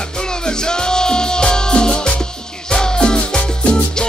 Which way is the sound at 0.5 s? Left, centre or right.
Centre.